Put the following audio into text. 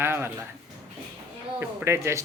మళ్ళా ఇప్పుడే జస్ట్.